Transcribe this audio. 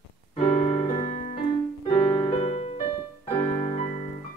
(no speech)